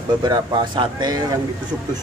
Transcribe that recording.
Beberapa sate yang ditusuk-tusuk.